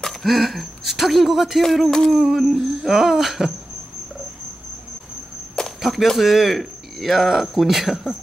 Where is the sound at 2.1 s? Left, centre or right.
Centre.